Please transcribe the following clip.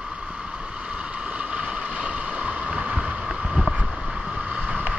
(no speech)